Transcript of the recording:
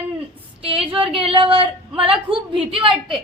स्टेजवर गेल्यावर मला खूप भीती वाटते.